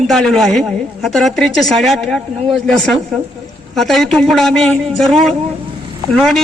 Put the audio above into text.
आलेलो आहे. आता रात्रीचे 8:30-9 वाजले असेल. आता इथून पुढे आम्ही जरूर लोणी.